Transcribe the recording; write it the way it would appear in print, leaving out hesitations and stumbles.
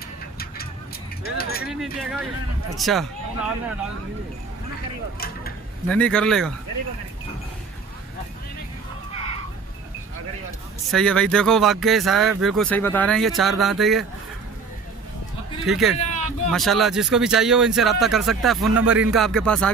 अच्छा नहीं कर लेगा, सही है भाई। देखो वाकई साहब बिल्कुल सही बता रहे हैं, ये 4 दांत है ये, ठीक है माशाल्लाह। जिसको भी चाहिए वो इनसे रब्ता कर सकता है। फ़ोन नंबर इनका आपके पास आ।